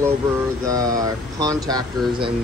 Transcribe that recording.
Over the contactors and